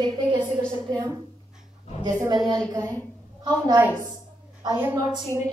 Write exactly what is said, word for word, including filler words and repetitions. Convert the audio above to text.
देखते हैं कैसे कर सकते हैं हम। जैसे मैंने यहाँ लिखा है, how nice, I have not seen it.